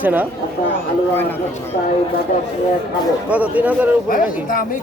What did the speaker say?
না কত? 3000-এর উপরে নাকি?